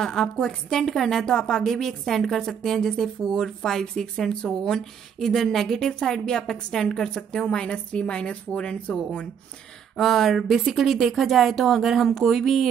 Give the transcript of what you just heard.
आपको एक्सटेंड करना है तो आप आगे भी एक्सटेंड कर सकते हैं, जैसे 4, 5, 6 and so on. इधर नेगेटिव साइड भी आप एक्सटेंड कर सकते हो, -3, -4 and so on. और बेसिकली देखा जाए तो अगर हम कोई भी